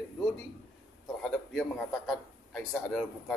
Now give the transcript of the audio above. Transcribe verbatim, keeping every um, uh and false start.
Dodi terhadap dia mengatakan Aisyah adalah bukan.